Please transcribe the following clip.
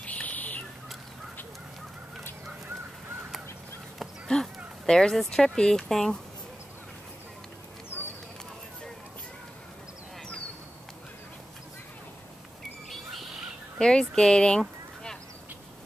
There's his trippy thing. There he's gating. Yeah.